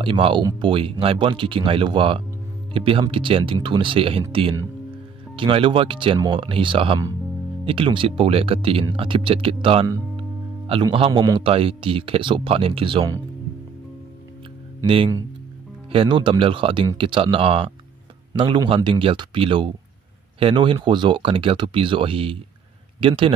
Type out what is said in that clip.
Ima um poi ngai bon ki ki ngai lowa hi pi ham ki chen ding thu na se a hin tin ki ngai lowa ki chen mo na hi sa ham ikilung sit pole ka ti in athip chet kit tan alung ahang momong tai ti khe so pha nen kin zong ning he nu damlel kha ding ki cha na a nang lung han ding gel thu pi lo he no hin kho zo kan gel thu pi zo hi gen the.